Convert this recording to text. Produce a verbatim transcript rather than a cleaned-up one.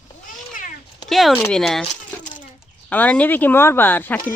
কেউ নিবি না, আমার নিবি কি মরবার শাকিল।